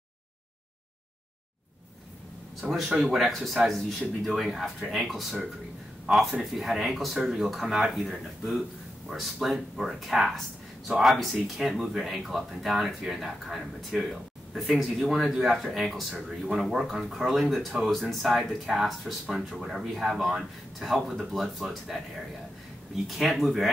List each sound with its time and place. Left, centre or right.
2.6 s speech: right
3.0 s speech: centre